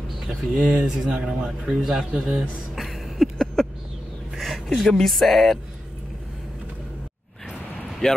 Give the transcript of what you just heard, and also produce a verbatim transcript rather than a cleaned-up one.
If he is, he's not gonna want to cruise after this. He's gonna be sad. Yeah.